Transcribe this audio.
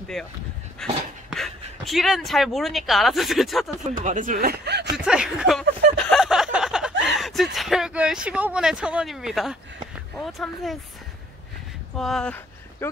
돼요. 길은 잘 모르니까 알아서들 찾아서 말해줄래? 주차요금 15분에 1,000원입니다. 오, 참새스. 와.